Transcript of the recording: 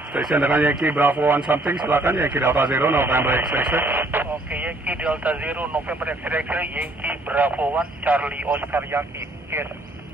Station dengan Yankee Bravo 1 something, silakan Yankee Delta 0 November X-ray X-ray. Oke, Yankee Delta 0 November X-ray X-ray, Yankee Bravo 1 Charlie Oscar Yankee. Yes.